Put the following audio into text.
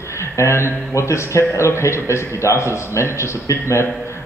And what this cap allocator basically does is manages a bitmap.